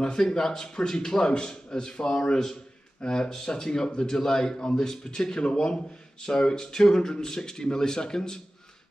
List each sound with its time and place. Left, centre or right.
0.3 s a man's voice: left